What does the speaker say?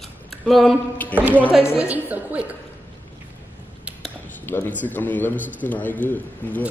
You want to taste this? Eat so quick. 11:16. I ate good. You good.